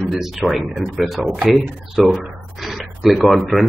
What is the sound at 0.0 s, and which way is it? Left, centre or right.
A man's voice, centre.